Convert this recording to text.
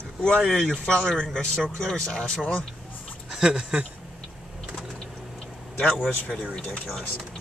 Why are you following us so close, asshole? That was pretty ridiculous.